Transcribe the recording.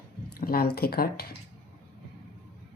लाल तिखट.